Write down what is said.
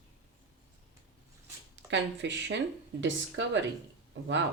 Confession, discovery. Wow.